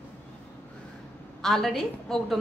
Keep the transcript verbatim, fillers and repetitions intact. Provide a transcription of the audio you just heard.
Already ఒకటి.